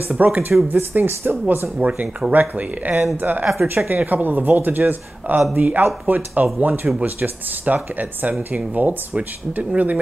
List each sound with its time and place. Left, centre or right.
0.2 s speech: right